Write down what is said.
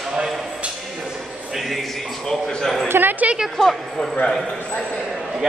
Can I take a call? Right.